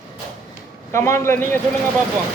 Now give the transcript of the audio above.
கமாண்டில் நீங்கள் சொல்லுங்கள் பார்ப்போம்.